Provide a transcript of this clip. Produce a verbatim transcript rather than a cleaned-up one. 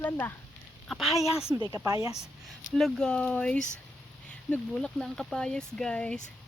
Na. Kapayas, hindi kapayas. Hello guys. Nagbulak na ang kapayas, guys.